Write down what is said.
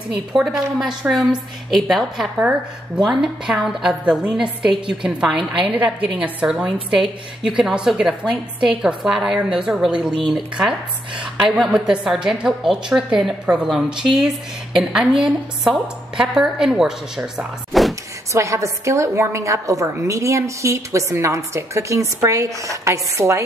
You need portobello mushrooms, a bell pepper, 1 pound of the leanest steak you can find. I ended up getting a sirloin steak. You can also get a flank steak or flat iron. Those are really lean cuts. I went with the Sargento ultra thin provolone cheese, an onion, salt, pepper, and Worcestershire sauce. So I have a skillet warming up over medium heat with some nonstick cooking spray. I slice